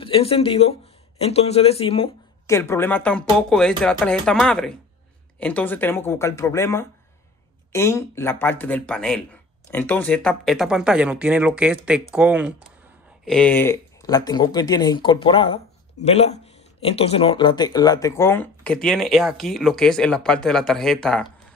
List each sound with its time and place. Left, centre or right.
0.0 s speech: centre